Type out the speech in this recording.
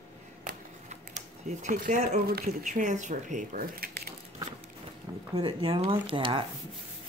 So you take that over to the transfer paper. You put it down like that.